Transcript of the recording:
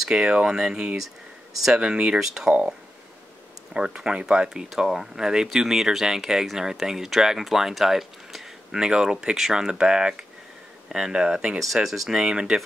Scale, and then he's 7 meters tall, or 25 feet tall. Now they do meters and kegs and everything. He's dragon flying type, and they got a little picture on the back, and I think it says his name in different.